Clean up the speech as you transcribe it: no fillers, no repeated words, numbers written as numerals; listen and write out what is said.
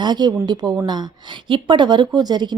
అలాగే ఉండిపోవునా? ఇప్పటి వరకు జరిగిన.